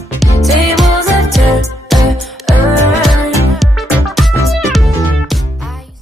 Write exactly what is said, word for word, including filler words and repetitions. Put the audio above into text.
Tables have turned.